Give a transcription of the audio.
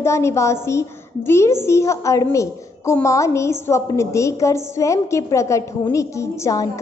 निवासी वीर सिंह अड़मे को मां ने स्वप्न देकर स्वयं के प्रकट होने की जानकारी।